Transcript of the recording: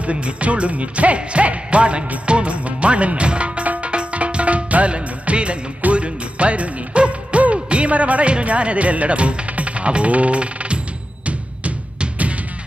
ഒതുങ്ങി ചുളുങ്ങി ഛേ ഛേ വണങ്ങി കുണുങ്ങും മണുങ്ങി. കലങ്ങും പിലങ്ങും കുരുങ്ങി പരുങ്ങി ഈ മരമടയിനു ഞാനെതിരല്ലടവോ ആവോ.